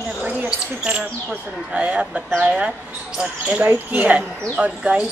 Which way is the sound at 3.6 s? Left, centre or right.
Right.